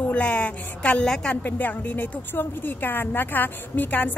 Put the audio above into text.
แลกันและกันเป็นอย่างดีในทุกช่วงพิธีการนะคะ มีการ